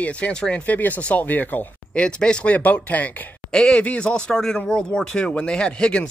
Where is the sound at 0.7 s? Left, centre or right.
Left.